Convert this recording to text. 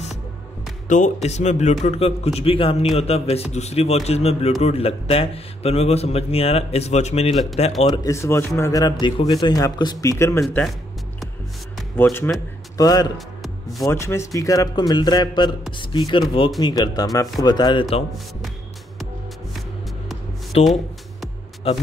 तो इसमें ब्लूटूथ का कुछ भी काम नहीं होता। वैसे दूसरी वॉचेस में ब्लूटूथ लगता है, पर मेरे को समझ नहीं आ रहा इस वॉच में नहीं लगता है। और इस वॉच में अगर आप देखोगे तो यहाँ आपको स्पीकर मिलता है वॉच में, पर वॉच में स्पीकर आपको मिल रहा है पर स्पीकर वर्क नहीं करता। मैं आपको बता देता हूँ। तो अब।